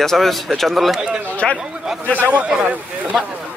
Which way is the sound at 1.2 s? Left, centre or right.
Left.